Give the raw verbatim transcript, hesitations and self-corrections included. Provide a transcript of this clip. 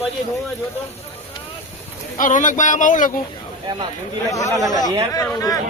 આ રોનકભાઈ, આમાં હું લખું?